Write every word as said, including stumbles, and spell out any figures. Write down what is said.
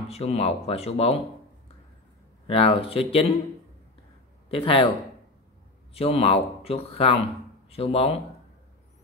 số một và số bốn. Rồi số chín tiếp theo số một, số không, số bốn.